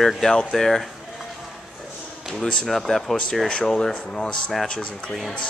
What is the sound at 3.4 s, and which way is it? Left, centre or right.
Speech, left.